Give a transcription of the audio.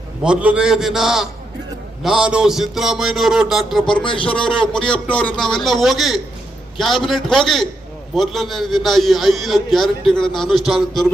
ಮೊದಲನೇ ದಿನ ನಾನು, ಸಿದ್ದರಾಮಯ್ಯನವರು, ಡಾಕ್ಟರ್ ಪರಮೇಶ್ವರ್ ಅವರು, ಮುನಿಯಪ್ಪನವರು ನಾವೆಲ್ಲ ಹೋಗಿ ಕ್ಯಾಬಿನೆಟ್ ಹೋಗಿ ಮೊದಲನೇ ದಿನ ಈ 5 ಗ್ಯಾರಂಟಿಗಳನ್ನು ಅನುಷ್ಠಾನಕ್ಕೆ ತರಬೇಕು.